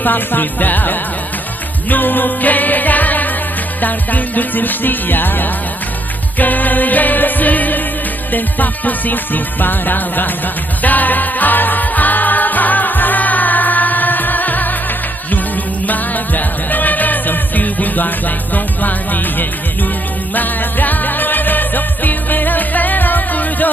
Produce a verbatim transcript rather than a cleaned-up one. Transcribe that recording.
Fapt râdeau, nu credeam, dar gândul ți-l știa că eu sunt de fapt un simplu paravan. Dar azi am aflat, nu mai vreau să fiu bun doar de companie, nu mai vreau să fiu mereu pe locul doi.